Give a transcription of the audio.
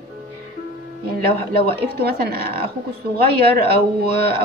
يعني لو وقفتوا مثلا أخوكم الصغير أو.